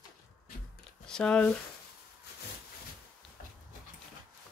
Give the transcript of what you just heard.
So.